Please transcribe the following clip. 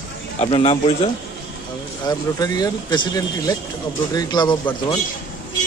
আপনার নাম, পরিচয়? I am Rotarian President elect of Rotary Club of Bardhaman.